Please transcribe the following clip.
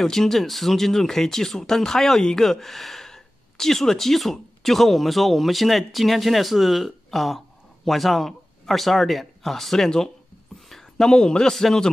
有晶振，时钟晶振可以计数，但是它要有一个计数的基础，就和我们说，我们现在今天现在是晚上22点10点钟，那么我们这个10点钟怎么？